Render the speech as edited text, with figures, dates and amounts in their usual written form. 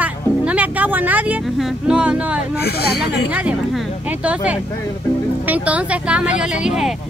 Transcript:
No me acabo a nadie, no estuve hablando ni nadie, va. Entonces, cama, yo le dije,